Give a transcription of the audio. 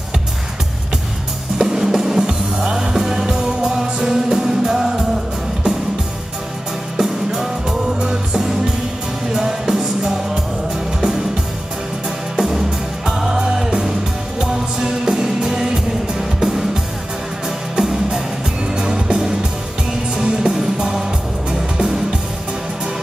I never wanted another. Come over to me and discover. I want to be near you, and you need to be far away.